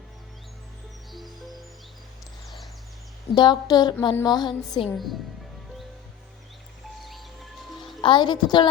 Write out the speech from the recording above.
Doctor Manmohan Singh.